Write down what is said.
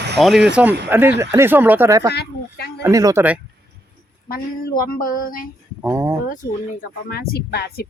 อ๋อ รีวิวส้ม อันนี้ส้มโลเท่าไหร่ปะ ราคาถูกจังเลย อันนี้โลเท่าไหร่ มันรวมเบอร์ไง อ๋อ เบอร์ 0 นี่ก็ประมาณ 10 บาท 10